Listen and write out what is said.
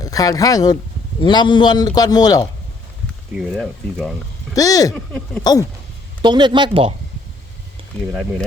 ข้างทางนำนวลก้อนหมู่แล้ว ซื้อแล้ว 42 ติ เอ้า ตรงเลขมักบ่ ซื้อไปหลายมื้อแล